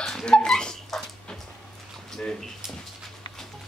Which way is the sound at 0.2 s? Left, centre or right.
Left.